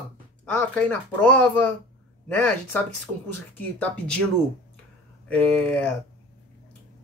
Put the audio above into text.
Ah, caí na prova, né? A gente sabe que esse concurso aqui tá pedindo.